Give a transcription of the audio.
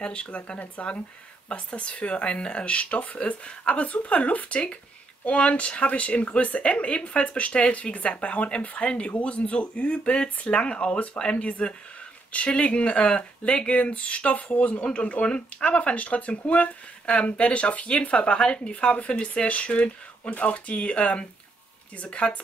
Ehrlich gesagt gar nicht sagen, was das für ein Stoff ist. Aber super luftig. Und habe ich in Größe M ebenfalls bestellt. Wie gesagt, bei H&M fallen die Hosen so übelst lang aus. Vor allem diese chilligen Leggings, Stoffhosen und, und, und. Aber fand ich trotzdem cool. Werde ich auf jeden Fall behalten. Die Farbe finde ich sehr schön. Und auch diese Cuts.